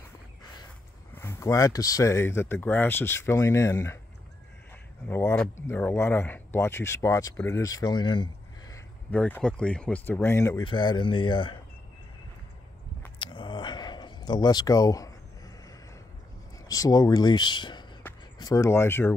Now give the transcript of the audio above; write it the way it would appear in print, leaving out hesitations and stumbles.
I'm glad to say that the grass is filling in. There are a lot of blotchy spots, but it is filling in very quickly with the rain that we've had in the Lesco slow release fertilizer.